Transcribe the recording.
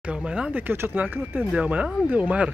お前なんで今日ちょっとなくなってんだよ。お前なんでお前ら。